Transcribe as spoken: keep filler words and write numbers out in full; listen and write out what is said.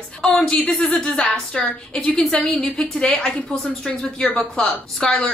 O M G, this is a disaster. If you can send me a new pic today, I can pull some strings with Yearbook Club. Skylar.